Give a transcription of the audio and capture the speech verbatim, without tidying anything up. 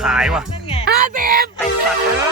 ขายว่ะ ห้าสิบ ไอสัตว์เอ้